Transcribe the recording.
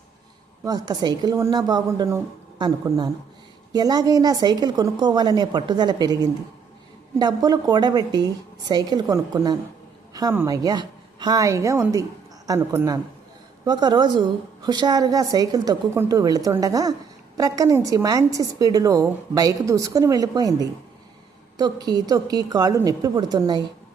ఒక్క సైకిల్ ఉన్నా బాగుండును అనుకున్నాను. ఎలాగైనా సైకిల్ కొనుక్కోవాలనే పట్టుదల పెరిగింది. డబ్బులు కూడబెట్టి సైకిల్ కొనుక్కున్నాను. హమ్మయ్యా, హాయిగా ఉంది అనుకున్నాను. ఒకరోజు హుషారుగా సైకిల్ తొక్కుకుంటూ వెళుతుండగా ప్రక్క నుంచి మంచి స్పీడులో బైక్ దూసుకుని వెళ్ళిపోయింది. తొక్కి తొక్కి కాళ్ళు నొప్పి పుడుతున్నాయి.